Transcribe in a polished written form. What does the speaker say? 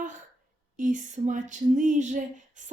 Ах, і смачний же.